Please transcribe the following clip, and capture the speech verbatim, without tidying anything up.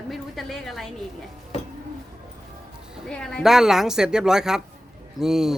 ไม่รู้จะเลขอะไรนี่ไง เลขอะไร ด้านหลังเสร็จเรียบร้อยครับ นี่